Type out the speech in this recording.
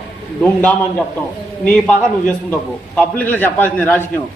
డూమ్ dam అని చెప్తాం. నీ పాక నువ్వు చేసుకుంటావు. పబ్లిక్లో చెప్పాల్సింది రాజకీయం.